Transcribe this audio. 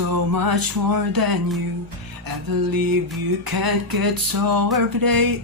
So much more than you ever leave. You can't get so every day.